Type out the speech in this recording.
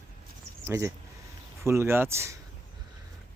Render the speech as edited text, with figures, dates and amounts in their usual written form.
এই যে ফুল গাছ।